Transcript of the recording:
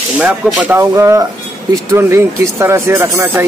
मैं आपको बताऊंगा पिस्टन रिंग किस तरह से रखना चाहिए।